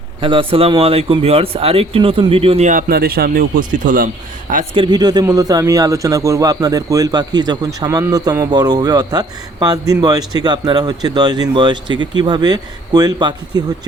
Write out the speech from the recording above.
Hello, আসসালামু আলাইকুম viewers, আরও একটি নতুন ভিডিও নিয়ে আপনাদের সামনে উপস্থিত হলাম। আজকের ভিডিওতে মূলত আমি আলোচনা করব আপনাদের কোয়েল পাখি যখন সামান্যতম বড় হবে, অর্থাৎ 5 দিন বয়স থেকে আপনারা হচ্ছে 10 দিন বয়স থেকে কিভাবে কোয়েল পাখিকে হচ্ছে।